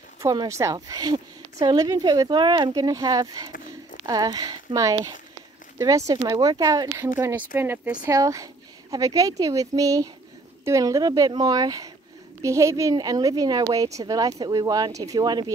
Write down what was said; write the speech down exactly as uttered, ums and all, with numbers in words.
Former self. So Living Fit with Laura, I'm gonna have uh, my the rest of my workout. I'm going to sprint up this hill. Have a great day with me, doing a little bit more, behaving and living our way to the life that we want. If you want to be